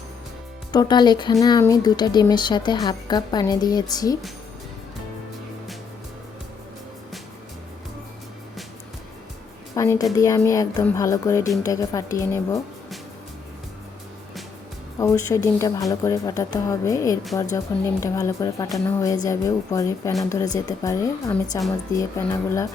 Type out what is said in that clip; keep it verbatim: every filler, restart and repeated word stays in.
Total এখানে আমি দুটা ডিমের সাথে হাফ কাপ পানি দিয়েছি। পানিটা দিয়ে আমি একদম ভালো করে ডিমটাকে ফাটিয়ে নেব। অবশ্যই ডিমটা ভালো করে ফাটাতে হবে। এরপর যখন ডিমটা ভালো করে ফাটানো হয়ে যাবে, উপরে ফেনা ধরে যেতে পারে। আমি চামচ দিয়ে ফেনাগুলা।